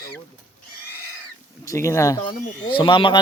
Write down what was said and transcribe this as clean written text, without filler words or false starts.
Sige na. Sumama ka.